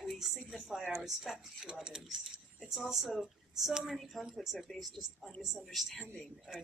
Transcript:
We signify our respect to others. It's also, so many conflicts are based just on misunderstanding or